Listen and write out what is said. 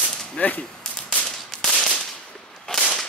Nee.